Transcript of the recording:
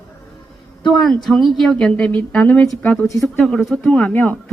또한 정의기억연대 및 나눔의 집과도 지속적으로 소통하며